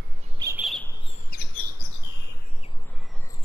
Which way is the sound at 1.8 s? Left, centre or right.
Left.